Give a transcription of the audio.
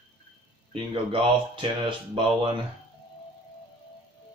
You can go golf, tennis, bowling.